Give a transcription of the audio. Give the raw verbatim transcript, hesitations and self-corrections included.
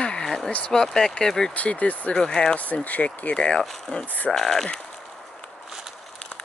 Alright, let's walk back over to this little house and check it out inside.